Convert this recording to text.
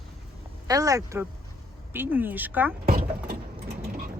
Електропідніжка.